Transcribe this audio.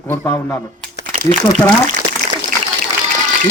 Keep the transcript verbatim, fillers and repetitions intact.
కోరుతా ఉన్నాను. తీసుకొస్తారా?